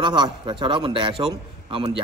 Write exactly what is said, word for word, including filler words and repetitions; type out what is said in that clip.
Nó thôi, rồi sau đó mình đè xuống, mình.